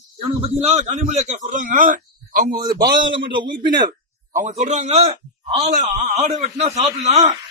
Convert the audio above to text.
இவனுக்கு பாத்தீங்களா, கனிமொழி அக்கா சொல்றாங்க, அவங்க ஒரு பாராளுமன்ற உறுப்பினர், அவங்க சொல்றாங்க ஆடை வெட்டினா சாப்பிடலாம்.